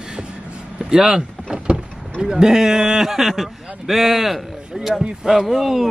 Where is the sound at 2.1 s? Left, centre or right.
Centre.